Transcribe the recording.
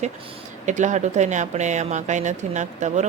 એટલા હાટું થઈને આપણે આમાં કાંઈ નથી નાખતા, બરોબર.